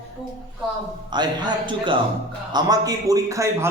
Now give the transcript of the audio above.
To come. I have to come. আমাকে পরীক্ষায় ভালো।